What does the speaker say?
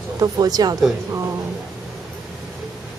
都佛教的。对。哦。